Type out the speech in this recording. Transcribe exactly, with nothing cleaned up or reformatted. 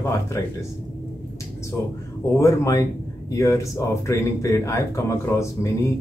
Arthritis. So over my years of training period, I've come across many.